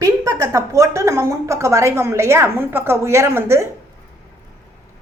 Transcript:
பின்பக்கத்தை போட்டு நம்ம முன்பக்கம் வரைவோம் இல்லையா? முன்பக்க உயரம் வந்து.